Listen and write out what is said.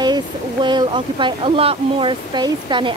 Will occupy a lot more space than it